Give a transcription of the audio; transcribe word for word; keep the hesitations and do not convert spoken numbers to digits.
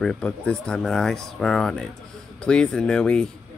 Book this time, and I swear on it. Please, Inui.